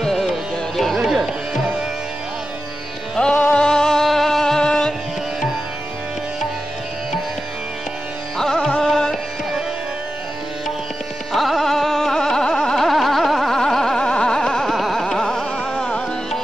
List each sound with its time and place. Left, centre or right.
0.0 s music: centre
1.0 s music: centre
3.2 s music: left
3.5 s music: centre
4.0 s music: centre
8.4 s music: centre
11.3 s carnatic music: centre; by 12.7 s left
12.7 s a sound: centre
14.7 s carnatic music: centre
15.7 s music: left